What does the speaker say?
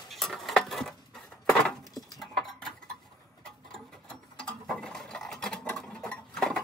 (no speech)